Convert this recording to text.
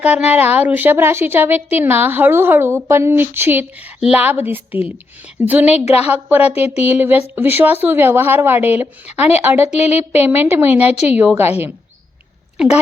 करणाऱ्या वृषभ राशीच्या व्यक्तींना हळूहळू पण निश्चित लाभ दिसतील. जुने ग्राहक परत येतील, विश्वासू व्यवहार वाढेल आणि अडकलेली पेमेंट मिळण्याचे योग आहे.